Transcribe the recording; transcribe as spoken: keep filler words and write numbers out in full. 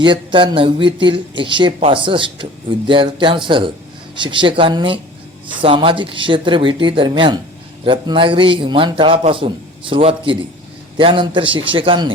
इयत्ता नववीतील एकशे पासष्ट विद्यार्थ्यांसह शिक्षकांनी सामाजिक क्षेत्र भेटीदरम्यान रत्नागिरी विमानतळापासून सुरुवात केली. त्यानंतर शिक्षकांनी.